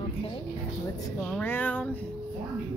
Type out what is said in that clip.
Okay, let's go around.